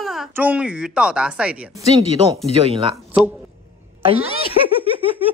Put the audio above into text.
终于到达赛点，进底洞你就赢了。走。哎。